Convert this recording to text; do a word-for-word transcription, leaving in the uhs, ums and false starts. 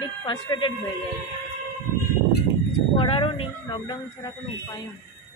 Frustrated হয়ে যাবে। কিছু করারও নেই, লকডাউন ছাড়া কোনো উপায়ও নেই।